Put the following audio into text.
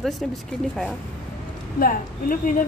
तो इसने बिस्किट नहीं खाया। ले।